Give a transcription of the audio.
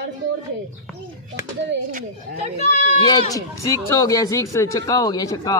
ये 6 हो गया, 6, छक्का हो गया, छक्का।